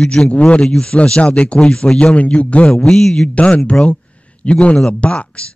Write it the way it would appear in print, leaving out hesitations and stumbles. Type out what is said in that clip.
You drink water, you flush out, they call you for urine, you good. Weed, you done, bro. You going to the box.